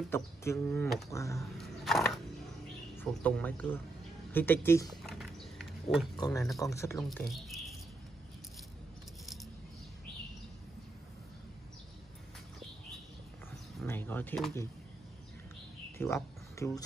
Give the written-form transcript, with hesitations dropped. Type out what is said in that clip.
Tiếp tục chuyên mục phụ tùng máy cưa Hitachi. Ui, con này nó con xích luôn kìa. Này gọi thiếu gì? Thiếu ốc, thiếu.